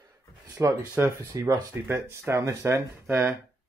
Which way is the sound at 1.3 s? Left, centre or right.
Right.